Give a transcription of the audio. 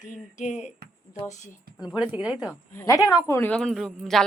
3:10। মানে ভোরের দিকে, তাই তো? লাইট এখন অফ করোনি, এখন।